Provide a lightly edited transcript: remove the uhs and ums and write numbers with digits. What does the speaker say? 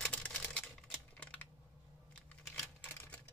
(no speech)